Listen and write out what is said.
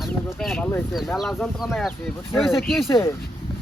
আপনার কথা ভালো হয়েছে, মেলা যন্ত্রণায় আছে। কি হয়েছে, কি হয়েছে?